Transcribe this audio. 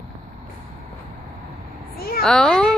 See how Oh.